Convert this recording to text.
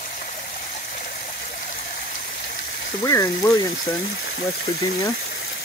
So we're in Williamson, West Virginia.